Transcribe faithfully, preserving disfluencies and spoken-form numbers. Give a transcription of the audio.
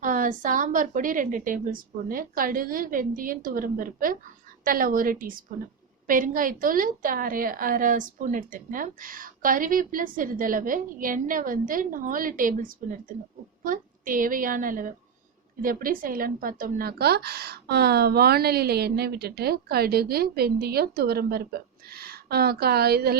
சாம்பார் பொடி ரெண்டு table spoon, கடுகு, வெந்தயம், துவரம்பருப்பு தலா ஒரு டீஸ்பூனு, பெருங்காயத்தூள் அரை அரை ஸ்பூன் எடுத்துக்கங்க, கருவேப்பிலை சிறிதளவு, எண்ணெய் வந்து நாலு டேபிள் ஸ்பூன் எடுத்துங்க, உப்பு தேவையான அளவு. இது எப்படி செய்யலான்னு பார்த்தோம்னாக்கா, வாணலியில் எண்ணெய் விட்டுட்டு கடுகு, வெந்தயம், துவரம்பருப்பு கா இதெல்லாம்.